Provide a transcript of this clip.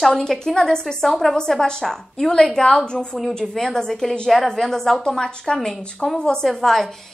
O link aqui na descrição para você baixar. E o legal de um funil de vendas é que ele gera vendas automaticamente. Como você vai